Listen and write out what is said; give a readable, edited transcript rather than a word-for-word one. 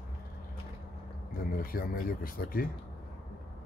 De energía medio que está aquí.